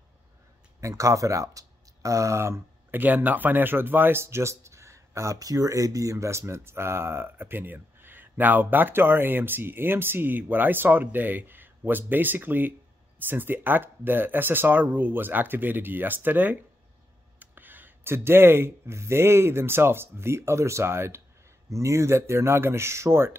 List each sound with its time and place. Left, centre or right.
0.7 s speech: right
2.9 s speech: right